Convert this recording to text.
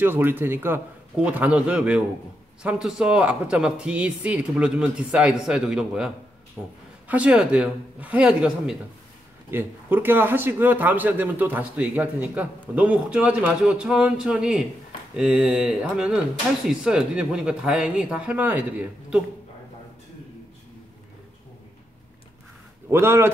찍어서 올릴 테니까 그 단어들 외우고 삼투 써. 앞글자 막 DEC 이렇게 불러주면 decide 써야 되고 이런 거야. 하셔야 돼요. 해야 네가 삽니다. 예, 그렇게 하시고요. 다음 시간 되면 또 다시 또 얘기할 테니까 너무 걱정하지 마시고 천천히 하면은 할 수 있어요. 니네 보니까 다행히 다 할만한 애들이에요. 또 원하는.